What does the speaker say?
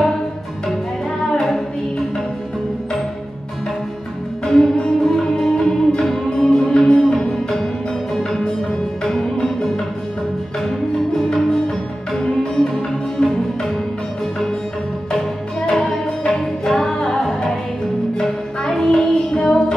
At our feet. Just this time, I need no.